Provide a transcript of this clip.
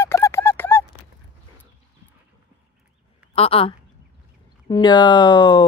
Come on, come on, come on. Uh-uh. No.